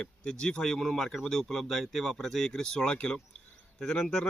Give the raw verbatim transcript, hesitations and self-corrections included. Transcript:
ते G five म्हणून मार्केटमध्ये उपलब्ध आहे, ते वापरायचं एकरी सोळा किलो. त्याच्यानंतर.